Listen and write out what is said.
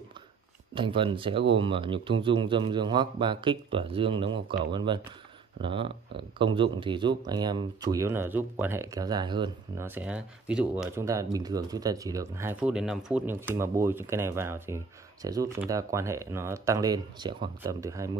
Thành phần sẽ gồm nhục thung dung, dâm dương hoắc, ba kích, tỏa dương, nấm ngọc cẩu, vân vân. Đó, công dụng thì giúp anh em chủ yếu là giúp quan hệ kéo dài hơn. Nó sẽ ví dụ chúng ta bình thường chúng ta chỉ được 2 phút đến 5 phút, nhưng khi mà bôi cái này vào thì sẽ giúp chúng ta quan hệ nó tăng lên, sẽ khoảng tầm từ 20.